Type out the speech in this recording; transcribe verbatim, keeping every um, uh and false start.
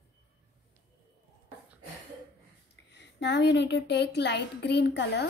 Now you need to take light green color.